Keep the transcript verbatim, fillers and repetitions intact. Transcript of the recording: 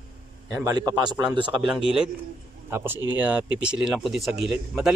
Yan, bali papasok lang doon sa kabilang gilid. Tapos uh, pipisilin lang po dito sa gilid. Madali.